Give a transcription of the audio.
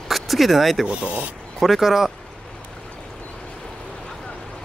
くっつけてないってこと？これから。